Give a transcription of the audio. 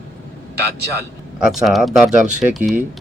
দাজ্জাল। আচ্ছা, দাজ্জাল সে কি?